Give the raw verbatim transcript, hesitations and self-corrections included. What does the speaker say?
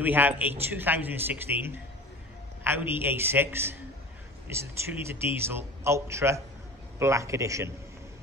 We have a two thousand sixteen Audi A six. This is the two litre diesel Ultra Black Edition.